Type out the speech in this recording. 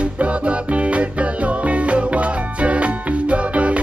Rub up with the local water. Rub up.